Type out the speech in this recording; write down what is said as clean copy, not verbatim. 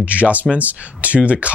Adjustments to the